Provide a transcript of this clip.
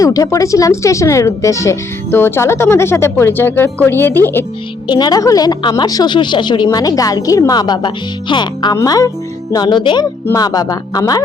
উঠে পড়েছিলাম স্টেশনের উদ্দেশ্যে। তো চলো তোমাদের সাথে পরিচয় করিয়ে দিই। এনারা হলেন আমার শ্বশুর শাশুড়ি, মানে গার্গীর মা বাবা। হ্যাঁ, আমার ননদের মা বাবা, আমার।